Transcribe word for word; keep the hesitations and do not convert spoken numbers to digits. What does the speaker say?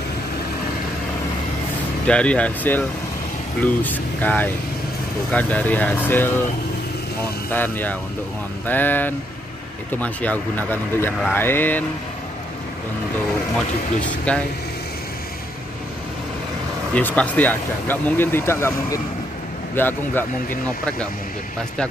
Dari hasil Blue Sky, bukan dari hasil ngonten ya. Untuk ngonten itu masih aku gunakan untuk yang lain. Untuk mode Blue Sky yes pasti ada, nggak mungkin tidak, nggak mungkin nggak, aku nggak mungkin ngoprek, nggak mungkin, pasti aku.